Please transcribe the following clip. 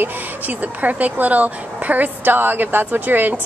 She's a perfect little purse dog if that's what you're into.